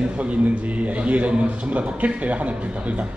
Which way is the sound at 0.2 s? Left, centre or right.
Right.